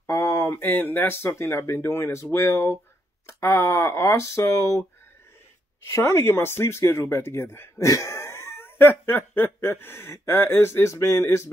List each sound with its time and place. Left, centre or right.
0.0 s a sound: left
0.5 s speech: left
5.9 s speech: left
7.8 s speech: left